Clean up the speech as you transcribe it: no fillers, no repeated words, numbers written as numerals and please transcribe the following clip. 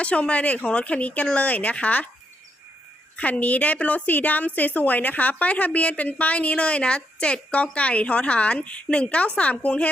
ชมรายละเอียดของรถคันนี้กันเลยนะคะ คันนี้ได้เป็นรถสีดำสวยๆนะคะ ป้ายทะเบียนเป็นป้ายนี้เลยนะ 7กไก่ทอฐาน 193 กรุงเทพ.